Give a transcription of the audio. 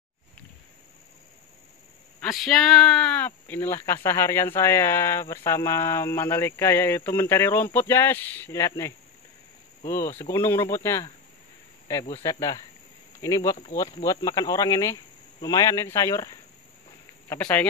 Asyap, inilah keseharian saya bersama Mandalika, yaitu mencari rumput, guys. Lihat nih. Segunung rumputnya. Buset dah. Ini buat makan orang ini. Lumayan nih di sayur. Tapi sayangnya.